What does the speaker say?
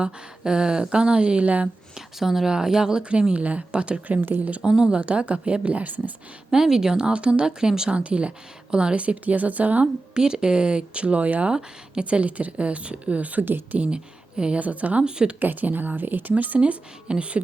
qanaj ilə, sonra yağlı krem ilə, buttercream deyilir, onunla da qapaya bilərsiniz. Mən videonun altında krem şanti ilə olan resepti yazacağam. 1 kiloya neçə litr su getdiyini yazacağam. Süd qətiyyən əlavə etmirsiniz. Yəni süd.